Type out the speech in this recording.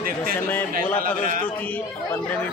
जैसे मैं बोला था दोस्तों कि 15 मिनट।